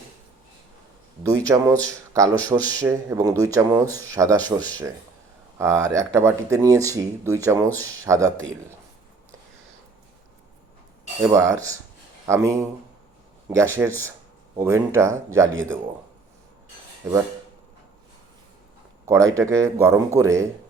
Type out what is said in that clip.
2 চামচ কালো সর্ষে এবং 2 চামচ সাদা সর্ষে, আর একটা বাটিতে নিয়েছি 2 চামচ সাদা তিল। এবার আমি গ্যাসের ওভেনটা জ্বালিয়ে দেব। এবার কড়াইটাকে গরম করে।